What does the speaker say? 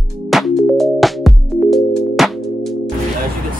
As you can